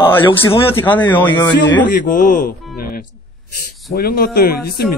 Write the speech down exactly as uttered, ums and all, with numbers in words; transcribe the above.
아, 역시 소녀틱 하네요, 잉여맨님. 수영복이고, 네. 뭐 이런 것들 있습니다.